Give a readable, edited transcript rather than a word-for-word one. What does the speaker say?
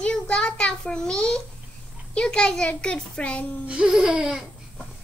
You got that for me? You guys are good friends.